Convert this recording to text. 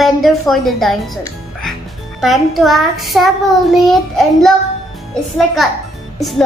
Blender for the dinosaur. Time to assemble it, and look, it's like a.